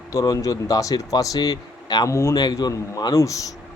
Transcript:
চিত্তরঞ্জন দাশের পাশে এমন একজন মানুষ।